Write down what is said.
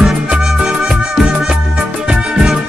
(no speech)